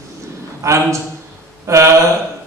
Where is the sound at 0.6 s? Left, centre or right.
Right.